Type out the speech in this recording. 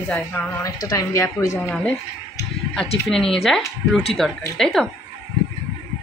যায়, কারণ অনেকটা টাইম গ্যাপ হয়ে যায় নাহলে। আর টিফিনে নিয়ে যায় রুটি তরকারি, তাই তো?